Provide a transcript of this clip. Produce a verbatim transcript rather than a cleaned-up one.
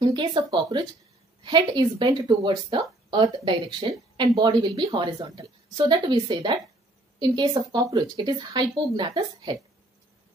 In case of cockroach, head is bent towards the earth direction and body will be horizontal. So that we say that in case of cockroach, it is hypognathous head.